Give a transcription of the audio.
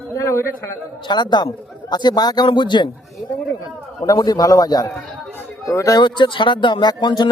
ছাড়ার দাম। আজকে বাজার কেমন বুঝছেন? মোটামুটি ভালো বাজার। তো এটাই হচ্ছে ছাড়ার দাম 1.55।